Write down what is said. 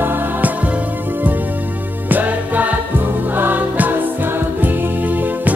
Berkat-Mu atas kami.